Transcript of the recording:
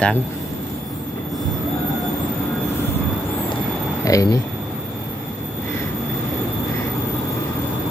Hitam. Ini.